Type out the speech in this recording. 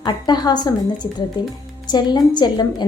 അട്ടഹാസം എന്ന ചിത്രത്തിൽ ചെല്ലം ചെല്ലം.